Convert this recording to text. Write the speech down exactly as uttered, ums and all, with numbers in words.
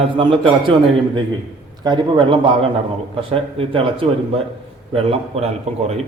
നമ്മൾ തിളച്ച് വന്നു കഴിയുമ്പോഴത്തേക്ക് കാര്യം ഇപ്പോൾ വെള്ളം പാകം ഉണ്ടായിരുന്നുള്ളൂ. പക്ഷേ ഇത് തിളച്ച് വരുമ്പോൾ വെള്ളം ഒരല്പം കുറയും.